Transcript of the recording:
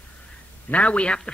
Now we have to